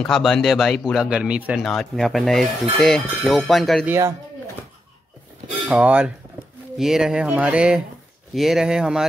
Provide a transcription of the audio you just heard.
पंखा बंद है भाई, पूरा गर्मी से नाच। यहाँ पर नए जूते ये ओपन कर दिया और ये रहे हमारे।